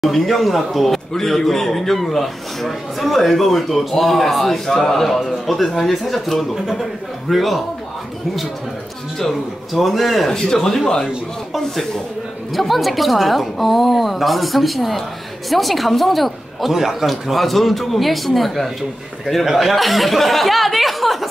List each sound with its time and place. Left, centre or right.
0.0 s speech: centre
9.8 s speech: centre
10.3 s speech: centre
12.5 s a man's voice: centre
17.1 s speech: centre